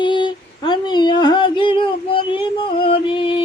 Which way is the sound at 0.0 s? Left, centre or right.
Centre.